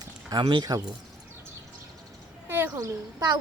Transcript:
আমি খাবো। এরকমই। পাও।